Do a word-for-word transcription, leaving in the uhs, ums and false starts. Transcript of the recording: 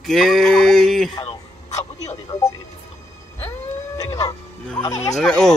Okay. あの、かぶりは出たんですよ、鉛筆の。だけど、 Mm, okay. Oh.